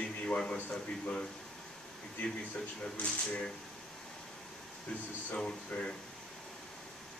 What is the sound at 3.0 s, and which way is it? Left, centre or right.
Speech, left.